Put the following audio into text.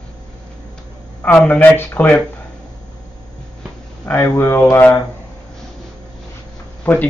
On the next clip, I will put